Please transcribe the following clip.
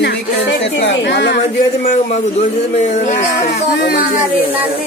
మళ్ళీ మంచిగా అయితే మాకు దోషం మేము ఏదైనా.